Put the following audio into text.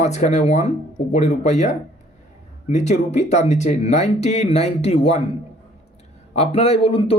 মাঝখানে 1, উপরে রুপাইয়া, নিচে রুপি, তার নিচে 1991। আপনারাই বলুন তো।